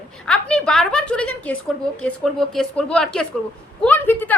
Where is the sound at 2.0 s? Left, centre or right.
Centre.